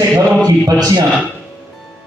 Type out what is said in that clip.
घरों की बच्चियां।